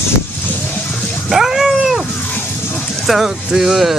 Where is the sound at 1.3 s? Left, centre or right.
Centre.